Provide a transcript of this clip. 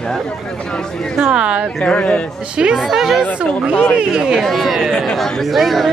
Stop. She's such a sweetie. Like,